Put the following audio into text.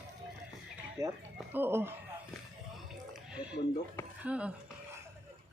Akyat? Oo. Akyat bundok? Oo.